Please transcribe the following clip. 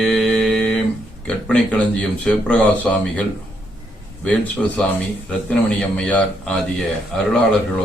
கற்பனை களஞ்சியம் சிவபிரகாஷ் சுவாமிகள், வேல்சிவசாமி, ரத்தினமணி அம்மையார் ஆகிய அருளாளர்களோடு.